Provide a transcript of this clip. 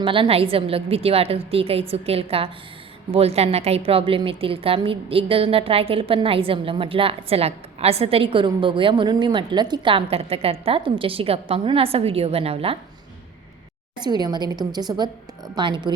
मला नाही जमलं, भीती वाटत होती काही चुकेल का, बोलताना काही प्रॉब्लेम येतील का. मी एकदा दोनदा ट्राय केलं पण नाही जमलं. म्हटलं चला असं तरी करून बघूया, म्हणून मी म्हटलं की काम करता करता तुमच्याशी गप्पा म्हणून असा व्हिडिओ बनवला. याच व्हिडिओमध्ये मी तुमच्यासोबत पाणीपुरी.